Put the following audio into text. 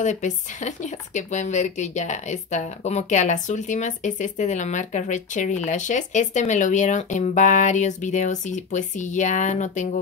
De pestañas que pueden ver que ya está como que a las últimas es este de la marca Red Cherry Lashes. Este me lo vieron en varios videos y pues si ya no tengo